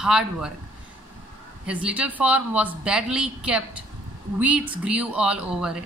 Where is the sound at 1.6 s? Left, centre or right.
Centre.